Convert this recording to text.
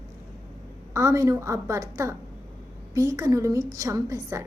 ఆమెను ఆ భర్త పీక నులిమి చంపేశాడు.